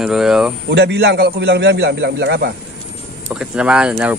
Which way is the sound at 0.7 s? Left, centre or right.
Right.